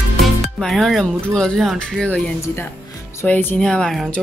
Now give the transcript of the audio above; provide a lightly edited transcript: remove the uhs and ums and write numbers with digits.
晚上忍不住了，就想吃这个盐鸡蛋，所以今天晚上就。